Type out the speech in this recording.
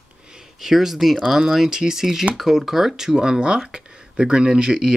Here's the OnlineTCG code card to unlock the Greninja